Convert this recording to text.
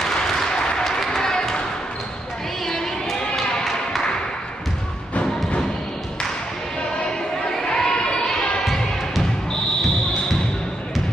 Hey, Annie.